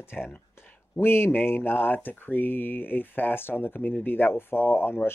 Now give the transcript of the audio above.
10. We may not decree a fast on the community that will fall on Rosh.